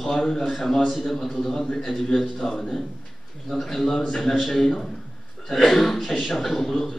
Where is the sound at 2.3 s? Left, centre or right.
Centre.